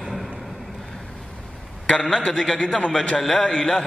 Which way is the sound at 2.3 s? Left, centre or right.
Centre.